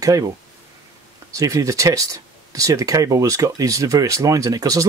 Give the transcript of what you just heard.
Cable. So if you need a test to see if the cable has got these various lines in it, because there's